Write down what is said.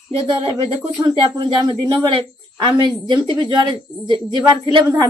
ଯଦ୍ୱାରା ଏବେ ଦେଖୁଛନ୍ତି ଆପଣ ଯେ ଆମେ ଦିନ ବେଳେ ଆମେ ଯେମିତି ବି ଯୁଆଡ଼େ ଯିବାର ଥିଲେ ମଧ୍ୟ।